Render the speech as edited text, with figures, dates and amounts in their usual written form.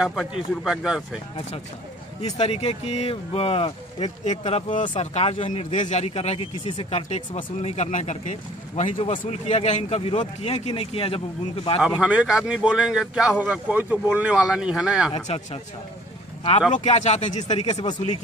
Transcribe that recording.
25 रुपए की दर से। अच्छा। इस तरीके की एक तरफ सरकार जो है निर्देश जारी कर रहा है कि किसी से कर टैक्स वसूल नहीं करना है करके, वहीं जो वसूल किया गया है इनका विरोध किए हैं कि नहीं किया है? जब उनके बात अब हम एक आदमी बोलेंगे क्या होगा, कोई तो बोलने वाला नहीं है ना यहाँ। अच्छा। आप लोग क्या चाहते हैं जिस तरीके से वसूली?